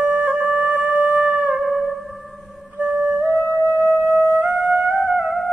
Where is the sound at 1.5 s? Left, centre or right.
Centre.